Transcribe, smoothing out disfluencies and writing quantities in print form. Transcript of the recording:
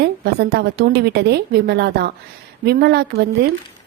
வசந்தாவை தூண்டி விட்டதே விமலா தான். விமலாக்கு வந்து